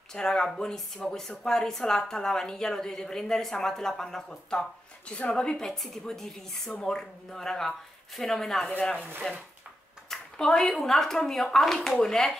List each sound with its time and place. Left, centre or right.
0.1 s speech: centre
8.6 s speech: left